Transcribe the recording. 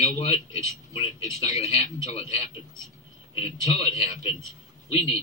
Know what? It's not going to happen until it happens. And until it happens, we need